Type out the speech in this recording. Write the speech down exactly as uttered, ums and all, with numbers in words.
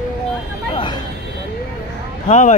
हाँ भाई।